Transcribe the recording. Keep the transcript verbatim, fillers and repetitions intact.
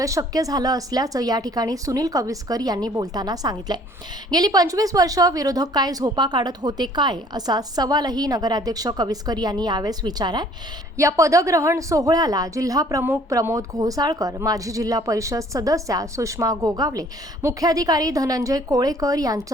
शक्य झालं असल्याचं या ठिकाणी सुनील कविस्कर यांनी बोलताना सांगितलंय. गेली पंचवीस वर्ष विरोधक काय झोपा काढत होते काय, असा सवालही नगराध्यक्ष कविस्कर यांनी यावेळेस विचारलाय. या पदग्रहण सोहळ्याला जिल्हा प्रमुख प्रमोद घोसाळकर, माजी जिल्हा परिषद सदस्या सुषमा गोगावले, मुख्याधिकारी धनंजय कोळेकर यांचा.